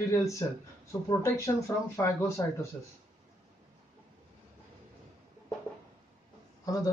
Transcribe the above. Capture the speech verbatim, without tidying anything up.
Cell. So protection from phagocytosis. Another.